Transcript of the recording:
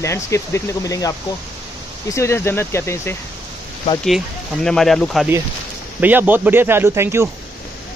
Landscapes देखने को मिलेंगे आपको, इसी वजह से जन्नत कहते हैं इसे। बाकी हमने हमारे आलू खा लिए। भैया बहुत बढ़िया थे आलू, thank you.